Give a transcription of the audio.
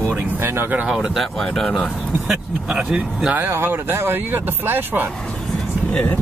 And I've got to hold it that way, don't I? No. No, I hold it that way. You got the flash one. Yeah.